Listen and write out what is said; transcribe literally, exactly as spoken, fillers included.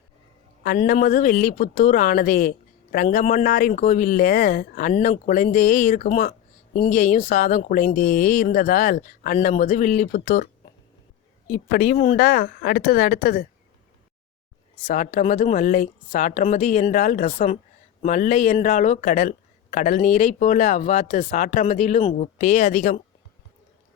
அன்னமது வில்லிபுத்தூர் ஆனதே. ரங்கமன்னாரின் கோவிலில் அன்னம் குழைந்தே இருக்குமா. இங்கேயும் சாதம் குழைந்தே இருந்ததால் அன்னமது வில்லிபுத்தூர். இப்படியும் உண்டா? அடுத்தது அடுத்தது. சாற்றமது மல்லை. சாற்றமது என்றால் ரசம், மல்லை என்றாலோ கடல். கடல் நீரைப் போல அவ்வாத்து சாற்றமதிலும் உப்பே அதிகம்.